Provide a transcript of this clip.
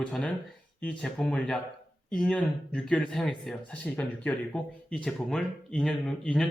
저는 이 제품을 약 2년 6개월을 사용했어요. 사실 이건 6개월이고 이 제품을 2년